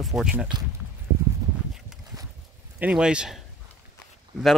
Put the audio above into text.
Fortunate. Anyways, that'll